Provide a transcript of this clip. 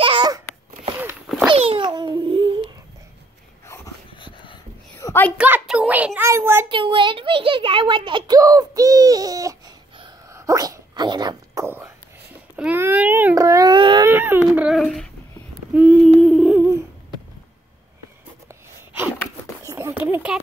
I got to win. I want to win because I want the trophy. Okay, I'm gonna go. He's not gonna catch.